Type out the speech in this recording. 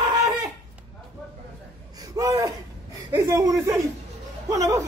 Ɛsɛ hunu sɛ wɔn.